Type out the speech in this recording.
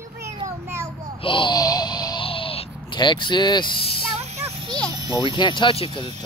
Superhero mailbox. Texas. Yeah, let's go see it. Well, we can't touch it because it's